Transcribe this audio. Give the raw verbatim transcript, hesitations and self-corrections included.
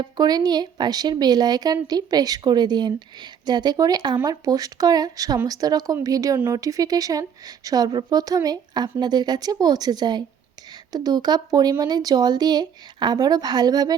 করে নিয়ে পাশের বেল আইকনটি প্রেস করে দিন, যাতে করে আমার পোস্ট করা সমস্ত রকম ভিডিওর নোটিফিকেশান সর্বপ্রথমে আপনাদের কাছে পৌঁছে যায়। তো দু কাপ পরিমাণে জল দিয়ে আবারও ভালোভাবে।